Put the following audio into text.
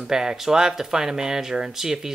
Back. So I have to find a manager and see if he's